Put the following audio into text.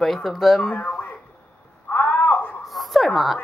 Both of them so much.